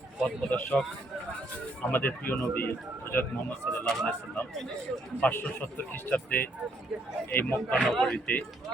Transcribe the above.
পথ প্রদর্শক আমাদের প্রিয় নবী হযরত মুহাম্মদ সাল্লাল্লাহু আলাইহি সাল্লাম 570 খ্রিস্টাব্দে এই মক্কা নগরীতে।